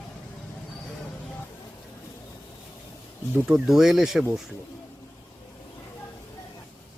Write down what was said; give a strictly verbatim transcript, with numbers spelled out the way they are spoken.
দুটো দোয়েল এসে বসলো।